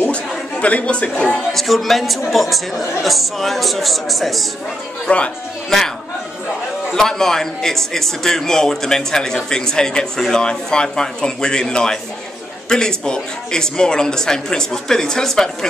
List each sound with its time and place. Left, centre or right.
0.1 s a sound: left
1.5 s speech: centre
5.0 s speech: left
6.9 s a man's voice: centre